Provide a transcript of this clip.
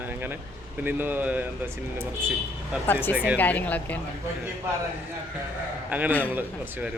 അങ്ങനെ പിന്നെ ഇന്ന് എന്താ ചിന്ന കുറച്ച് പർച്ചേസും കാര്യങ്ങളൊക്കെ ഉണ്ട്. അങ്ങനെ നമ്മൾ കുറച്ച്.